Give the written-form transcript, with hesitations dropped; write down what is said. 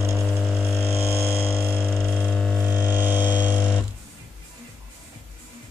(no speech)